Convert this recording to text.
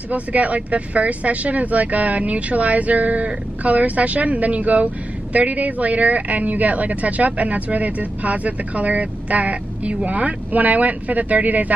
Supposed to get like the first session is like a neutralizer color session, then you go 30 days later and you get like a touch up, and that's where they deposit the color that you want. When I went for the 30 days